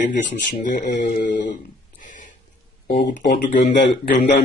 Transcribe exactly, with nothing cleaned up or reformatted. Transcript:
Biliyorsunuz şimdi e, ordu gönder göndermiyor.